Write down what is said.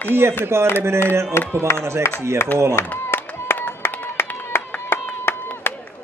IF Nykarlebynöjden och på bana 6 IF Åland.